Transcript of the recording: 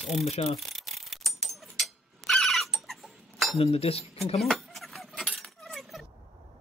On the shaft. And then the disc can come off.